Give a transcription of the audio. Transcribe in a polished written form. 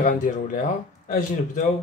غنديروا ليها. اجي نبداو.